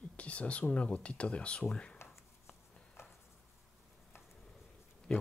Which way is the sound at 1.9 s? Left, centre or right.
Left.